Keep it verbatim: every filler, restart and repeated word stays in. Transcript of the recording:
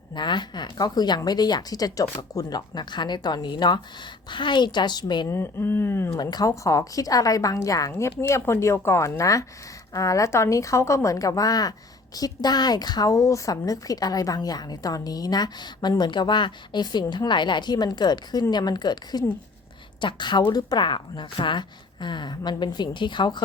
นะอ่ะก็คือยังไม่ได้อยากที่จะจบกับคุณหรอกนะคะในตอนนี้เนาะไพ่ judgment อืมเหมือนเขาขอคิดอะไรบางอย่างเงียบๆคนเดียวก่อนนะอ่าแล้วตอนนี้เขาก็เหมือนกับว่าคิดได้เขาสำนึกผิดอะไรบางอย่างในตอนนี้นะ มันเหมือนกับว่าไอ้สิ่งทั้งหลายแหละที่มันเกิดขึ้นเนี่ยมันเกิดขึ้น จากเขาหรือเปล่านะคะอ่ามันเป็นสิ่งที่เขาเค